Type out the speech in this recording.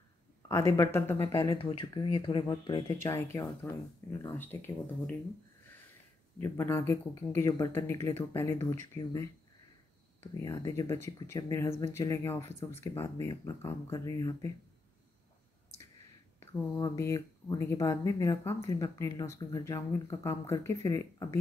आधे बर्तन तो मैं पहले धो चुकी हूँ, ये थोड़े बहुत पड़े थे चाय के और थोड़े नाश्ते के, वो धो रही हूँ। जो बना के कुकिंग के जो बर्तन निकले थे वो पहले धो चुकी हूँ मैं। तो ये आधे जो बचे कुछ, अब मेरे हस्बैंड चले गए ऑफिस, उसके बाद मैं अपना काम कर रही हूँ यहाँ पे। तो अभी ये होने के बाद में मेरा काम, फिर मैं अपने इन-लॉज के घर जाऊँगी, उनका काम करके फिर अभी।